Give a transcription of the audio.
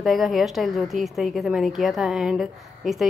बताएगा hair style जो थी इस तरीके से मैंने किया था एंड इस तरीके।